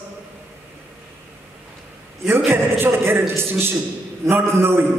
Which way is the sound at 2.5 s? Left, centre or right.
Right.